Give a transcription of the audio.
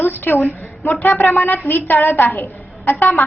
ठेवून मोठ्या प्रमाणात वीज जाळत आहे, असा.